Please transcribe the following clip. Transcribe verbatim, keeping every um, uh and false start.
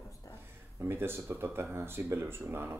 No miten se tota, tähän Sibelius-junaan on?